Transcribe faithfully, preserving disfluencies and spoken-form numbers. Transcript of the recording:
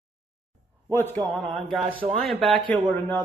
What's going on, guys? So I am back here with another.